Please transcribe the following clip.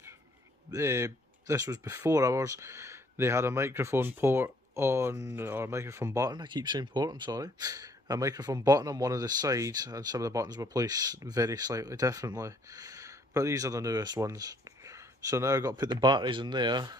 This was before hours. They had a microphone port on, or a microphone button, I keep saying port, I'm sorry. A microphone button on one of the sides, and some of the buttons were placed very slightly differently. But these are the newest ones. So now I've got to put the batteries in there.